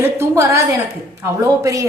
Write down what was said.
எழுத்தும் வராது எனக்கு, அவ்வளோ பெரிய.